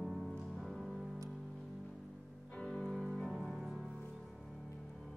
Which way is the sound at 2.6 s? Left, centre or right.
Centre.